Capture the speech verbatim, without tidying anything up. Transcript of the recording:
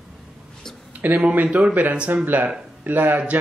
En el momento de volver a ensamblar la llanta,